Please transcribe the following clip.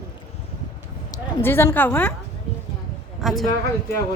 Jizan খাও। হ্যাঁ আচ্ছা।